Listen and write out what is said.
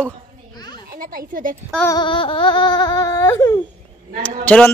चलो।